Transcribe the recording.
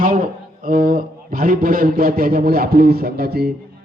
भारी पडेल किंवा त्याच्यामुळे आपली संघाची.